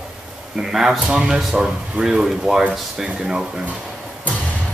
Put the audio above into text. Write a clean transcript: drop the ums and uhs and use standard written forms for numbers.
The maps on this are really wide stinking open.